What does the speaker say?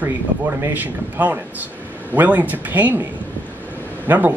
Of Automation Components willing to pay me, number